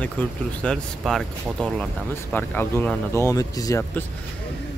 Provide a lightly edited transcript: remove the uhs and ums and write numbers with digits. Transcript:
Ko'rib turibsizlar, Spark qatorlardamiz. Spark обзор larini davom etkazyapmiz.